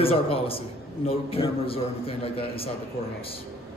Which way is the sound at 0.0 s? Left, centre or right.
Left.